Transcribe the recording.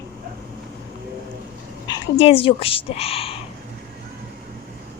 Gez yok işte.